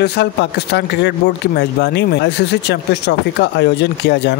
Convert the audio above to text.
साल Pakistan cricket board की मेजबानी में ICC champions trophy का आयोजन किया जाना।